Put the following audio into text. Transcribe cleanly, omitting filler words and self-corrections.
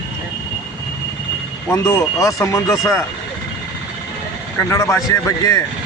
ಒಂದು ಅಸಮಂಜಸ ಕನ್ನಡ ಭಾಷೆಯ ಬಗ್ಗೆ.